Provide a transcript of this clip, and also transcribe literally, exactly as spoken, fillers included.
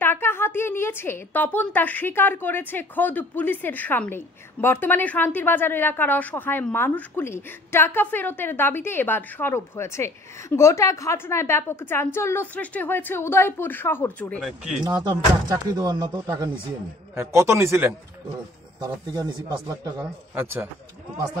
টাকা হাতিয়ে নিয়েছে তপন তা স্বীকার করেছে খোদ পুলিশের সামনেই। বর্তমানে শান্তিরবাজার এলাকার অসহায় মানুষগুলি টাকা ফেরতের দাবিতে এবার সরব হয়েছে। গোটা ঘটনায় ব্যাপক চাঞ্চল্য সৃষ্টি হয়েছে উদয়পুর শহর জুড়ে। না তো আমি চাকরি দেওয়ার না তো টাকা নিছি আমি। হ্যাঁ, কত নিছিলেন? তার থেকে নিছি পাঁচ লাখ টাকা। আচ্ছা, পাঁচ লাখ।